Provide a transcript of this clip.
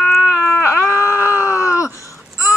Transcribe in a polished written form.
Ah!